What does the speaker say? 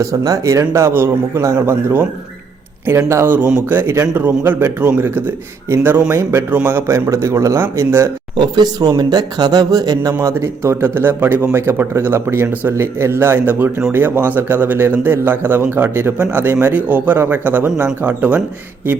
சொன்னால் இரண்டாவது ரூமுக்கு நாங்கள் வந்துடுவோம். இரண்டாவது ரூமுக்கு இரண்டு ரூம்கள் பெட்ரூம் இருக்குது. இந்த ரூமையும் பெட்ரூமாக பயன்படுத்தி கொள்ளலாம். இந்த ஆஃபீஸ் ரூமின் கதவு என்ன மாதிரி தோற்றத்தில் வடிவமைக்கப்பட்டிருக்குது அப்படி என்று சொல்லி எல்லா இந்த வீட்டினுடைய வாசல் கதவிலிருந்து எல்லா கதவும் காட்டியிருப்பேன். அதே மாதிரி ஒவ்வொரு அறை கதவும் நான் காட்டுவேன்.